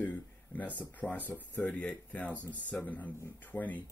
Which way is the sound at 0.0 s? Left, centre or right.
Left.